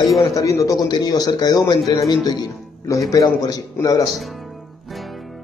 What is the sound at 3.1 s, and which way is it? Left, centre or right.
Speech, left.